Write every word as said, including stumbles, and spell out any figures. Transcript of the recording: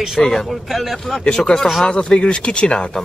Igen. És valahol kellett lakni És akkor ezt a gyorsan. házat végül is ki csinálta?